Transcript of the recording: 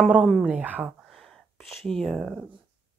عمروهم مليحة باش.